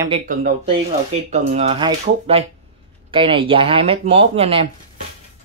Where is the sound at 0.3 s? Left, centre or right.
Right.